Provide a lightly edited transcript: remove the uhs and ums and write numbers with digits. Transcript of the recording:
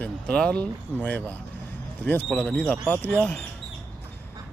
Central Nueva. Te vienes por la Avenida Patria.